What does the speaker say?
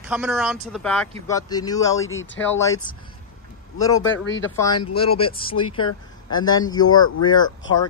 Coming around to the back, you've got the new LED tail lights, little bit redefined, little bit sleeker, and then your rear park.